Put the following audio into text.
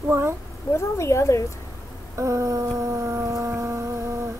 What? Where's all the others?